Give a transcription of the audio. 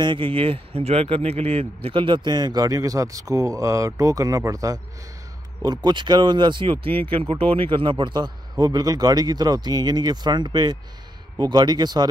हैं कि ये एंजॉय करने के लिए निकल जाते हैं, गाड़ियों के साथ इसको टो करना पड़ता है। और कुछ कैरावन्स ऐसी होती हैं कि उनको टो नहीं करना पड़ता, वो बिल्कुल गाड़ी की तरह होती हैं, यानी कि फ्रंट पे वो गाड़ी के सारे।